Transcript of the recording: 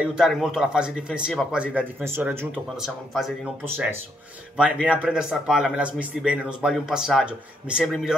Aiutare molto la fase difensiva, quasi da difensore aggiunto quando siamo in fase di non possesso. Vieni a prendere sta palla, me la smisti bene, non sbaglio un passaggio, mi sembri migliorare.